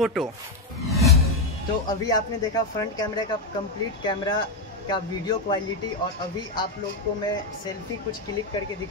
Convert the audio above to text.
Photo. तो अभी आपने देखा फ्रंट कैमरा का कंप्लीट कैमरा का वीडियो क्वालिटी, और अभी आप लोग को मैं सेल्फी कुछ क्लिक करके।